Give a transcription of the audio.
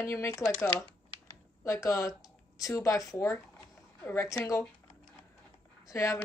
You make like a 2x4, a rectangle. So you have